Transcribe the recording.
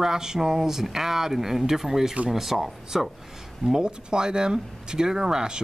Irrationals and add and different ways we're going to solve. So multiply them to get an irrational.